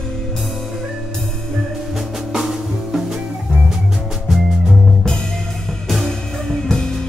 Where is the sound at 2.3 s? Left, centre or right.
Centre.